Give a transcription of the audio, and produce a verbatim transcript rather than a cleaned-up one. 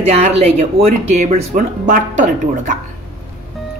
ജാറിലേക്ക് ഒരു table spoon butter ഇട്ട് കൊടുക്കാം.